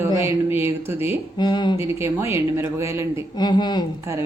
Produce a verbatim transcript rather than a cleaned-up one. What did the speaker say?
ఎండు ఏగుతుంది. దీనికేమో ఎండు మిరపకాయలండి. కరివే.